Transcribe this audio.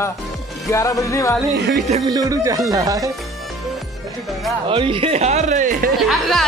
11 बजने वाले हैं, अभी तक लूडो चल रहा है और ये हार रहे हैं।